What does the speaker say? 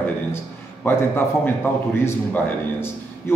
Barreirinhas, vai tentar fomentar o turismo em Barreirinhas. E